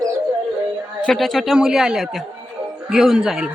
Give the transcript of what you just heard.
छोट्या छोट्या मुली आल्या होत्या घेऊन जायला.